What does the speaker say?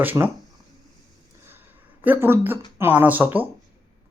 પ્રશ્ન. એક વૃદ્ધ માણસ હતો.